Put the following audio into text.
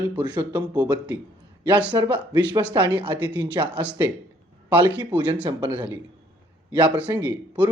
पुरुषोत्तम पोबत्ती या सर्व विश्वस्त आणि अतिथींच्या हस्ते पालखी पूजन संपन्न झाली. या प्रसंगी पूर्व.